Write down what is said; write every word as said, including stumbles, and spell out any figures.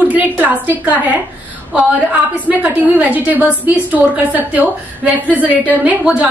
Grade plastic का है और आप इसमें कटी हुई वेजिटेबल्स भी स्टोर कर सकते हो रेफ्रिजरेटर में, वो।